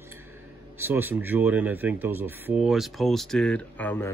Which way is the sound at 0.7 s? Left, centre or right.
Centre.